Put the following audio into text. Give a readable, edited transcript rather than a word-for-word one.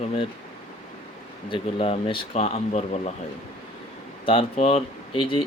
রকমের, যেগুলা মেশকা আম্বর বলা হয়। তারপর এই যে।